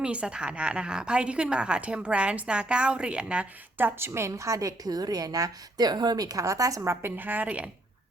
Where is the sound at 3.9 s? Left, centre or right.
Right.